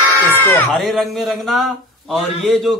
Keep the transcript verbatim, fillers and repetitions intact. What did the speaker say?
इसको हरे रंग में रंगना और ये जो।